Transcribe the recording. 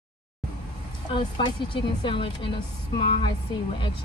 A spicy chicken sandwich and a small Hi-C with extra.